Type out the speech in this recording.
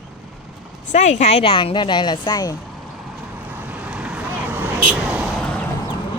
ไส้ขายด่างเท่าใดล่ะไส้